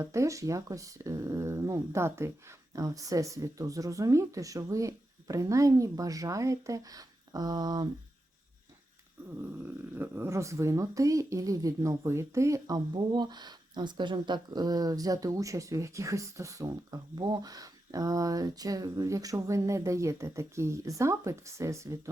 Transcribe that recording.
Теж якось ну, дати Всесвіту зрозуміти, що ви принаймні бажаєте розвинути і відновити, або, скажімо так, взяти участь у якихось стосунках. Бо якщо ви не даєте такий запит Всесвіту,